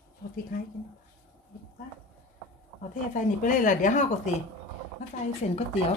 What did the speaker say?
ซอสพริกไทยกิน เอาเทใส่นี่ไปเลยล่ะ เดี๋ยวเฮาก็สิมาใส่เส้นก๋วยเตี๋ยว